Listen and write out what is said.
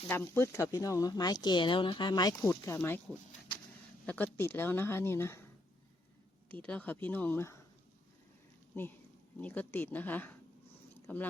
ดำปื๊ดค่ะพี่น้องเนาะไม้แก่แล้วนะคะ ไม้ขุดค่ะ ไม้ขุด แล้วก็ติดแล้วนะคะ นี่นะ ติดแล้วค่ะพี่น้องนะ นี่ นี่ก็ติดนะคะ กำลัง